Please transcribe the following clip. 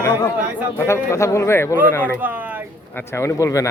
কথা কথা বলবে? বলবে না উনি। আচ্ছা, উনি বলবে না।